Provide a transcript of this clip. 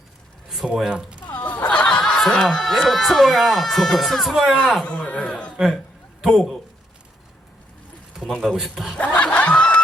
성호야. 아, 승호야. 승호야. 네. 도. 도망가고 싶다.